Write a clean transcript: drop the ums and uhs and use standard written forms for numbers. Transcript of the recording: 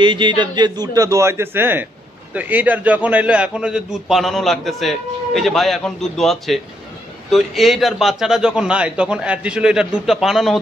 এই যে এটার যে দুধটা দোয়াইতেছে, তো এইটার যখন এলো এখনো যে দুধ পানানো লাগতেছে, এই যে ভাই এখন দুধ দোয়াচ্ছে, তো এইটার বাচ্চাটা যখন নাই তখন অ্যাটলিস্ট হলো এটার দুধটা পানানো।